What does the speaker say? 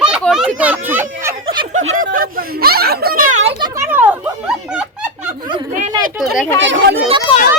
করছি করছি। তো দেখো এখানে কি হচ্ছে।